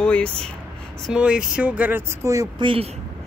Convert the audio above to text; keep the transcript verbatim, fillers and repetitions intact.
Смою, смою всю городскую пыль.